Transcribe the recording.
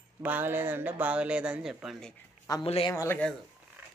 బాగలేదంటే బాగలేదని చెప్పండి. అమ్ములు ఏం అలగదు.